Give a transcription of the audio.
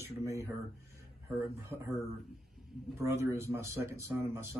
To me, her brother is my second son, and my son.